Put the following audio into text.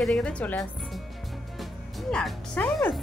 খেতে খেতে চলে আসছি। লাট সাহেব।